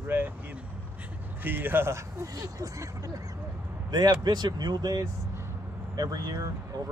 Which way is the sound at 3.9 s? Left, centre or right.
Right.